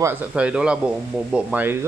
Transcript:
Bạn sẽ thấy đó là một bộ máy.